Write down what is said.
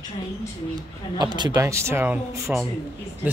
Up to Bankstown from the